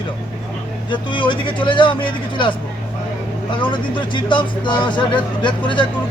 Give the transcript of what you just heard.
যে তুই ওইদিকে চলে যা, আমি এইদিকে চলে আসবো। তাকে অনেকদিন ধরে চিনতাম, সে ডেথ করে যায়। কোনো।